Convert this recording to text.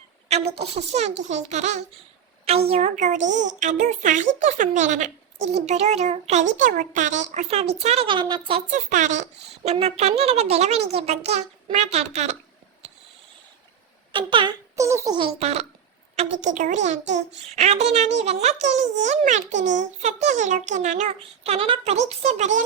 ಅದಕ್ಕೆ ಶಶಿ ಆಂಟಿ ಹೇಳ್ತಾರೆ, ಅಯ್ಯೋ ಗೌರಿ, ಅದು ಸಾಹಿತ್ಯ ಸಮ್ಮೇಳನ. ಇಲ್ಲಿ ಬರೋರು ಕವಿತೆ ಓದ್ತಾರೆ, ಹೊಸ ವಿಚಾರಗಳನ್ನ ಚರ್ಚಿಸ್ತಾರೆ, ನಮ್ಮ ಕನ್ನಡದ ಬೆಳವಣಿಗೆ ಬಗ್ಗೆ ಮಾತಾಡ್ತಾರೆ ಅಂತ ತಿಳಿಸಿ ಹೇಳ್ತಾರೆ. ಅದಕ್ಕೆ ಗೌರಿ ಆಂಟಿ, ಆದ್ರೆ ನಾನು ಇವೆಲ್ಲ ಕೇಳಿ ಏನ್ ಮಾಡ್ತೀನಿ? ಸತ್ಯ ಹೇಳೋಕೆ ನಾನು ಕನ್ನಡ ಪರೀಕ್ಷೆ.